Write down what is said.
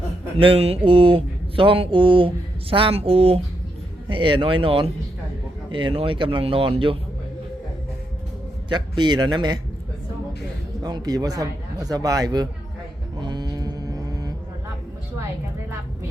หนึ่งอู สองอู สามอู ให้แอน้อยนอน แอน้อยกำลังนอนอยู่ จักปีแล้วนะแม่ 2 ปี บ่สบายเว้อ รับมาช่วยกันได้รับ